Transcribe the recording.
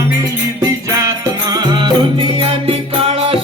લીધી જાતમાં. દુનિયાની કાળા.